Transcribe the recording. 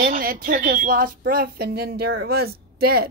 Then it took his last breath, and then there it was, dead.